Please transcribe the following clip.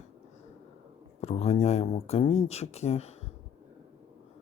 Проганяємо камінчики.